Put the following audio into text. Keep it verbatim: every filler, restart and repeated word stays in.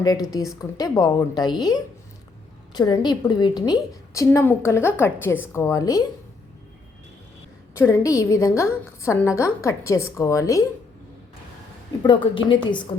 ఉండేవి తీసుకుంటే బాగుంటాయి. చూడండి, ఇప్పుడు వీటిని చిన్న ముక్కలుగా కట్ చేసుకోవాలి. చూడండి, ఈ విధంగా సన్నగా కట్ చేసుకోవాలి. ఇప్పుడు ఒక గిన్నె తీసుకుందాం.